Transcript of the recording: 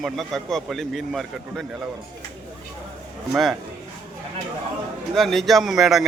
தக்குவாப்பள்ளி மீன் மார்க்கெட்டோட நிலவரம். இதுதான் நிஜாமு மேடங்க.